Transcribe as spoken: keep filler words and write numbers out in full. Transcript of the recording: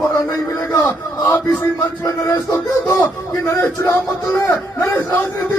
दोबारा नहीं मिलेगा। आप इसी मंच में नरेश को कह दो कि नरेश चुनाव मत लड़े, नरेश राजनीति।